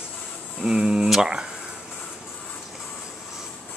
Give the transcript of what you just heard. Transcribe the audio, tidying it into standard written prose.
Mwah.